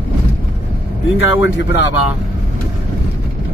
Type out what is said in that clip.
应该问题不大吧？